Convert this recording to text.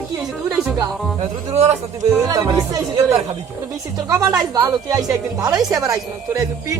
কি হয়েছে? তুই উড়াইছো গা? তুই রোজা রাস্তা, তুই ইফতার খাবি। তোর বিশ্বাস, তোর কপাল আইস ভালো, তুই আইস একদিন ভালো হইছে, আবার আইস না তোর একদিন পিঠ।